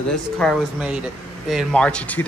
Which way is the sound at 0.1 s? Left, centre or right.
Centre.